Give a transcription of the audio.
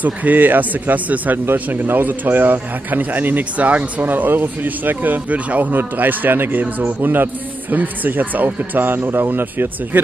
Okay, erste Klasse ist halt in Deutschland genauso teuer. Ja, kann ich eigentlich nichts sagen. 200 Euro für die Strecke würde ich auch nur 3 Sterne geben, so 150 hat's auch getan oder 140. Okay,